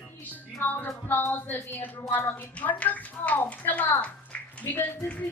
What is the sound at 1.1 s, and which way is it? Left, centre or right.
A woman's voice, left.